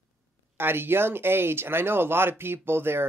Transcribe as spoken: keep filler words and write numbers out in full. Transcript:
At a young age, and I know a lot of people, they're